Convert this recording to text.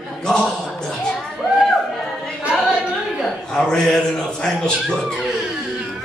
God does it. Hallelujah. I read in a famous book.